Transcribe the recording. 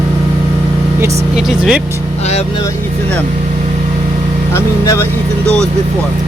It is ripped. I have never eaten them. I mean, never eaten those before.